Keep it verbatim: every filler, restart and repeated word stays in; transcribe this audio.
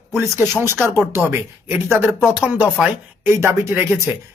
পুলিশকে সংস্কার করতে হবে। এটি তাদের প্রথম দফায় এই দাবিটি রেখেছে।